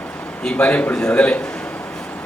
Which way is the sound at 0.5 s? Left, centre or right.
Left.